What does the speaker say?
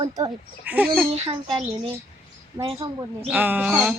ต้นมันมีห้างกันอยู่ในไม้ข้างบนเนี่ยที่ อ๋อ